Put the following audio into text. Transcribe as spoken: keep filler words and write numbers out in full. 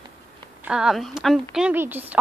Um, I'm gonna be just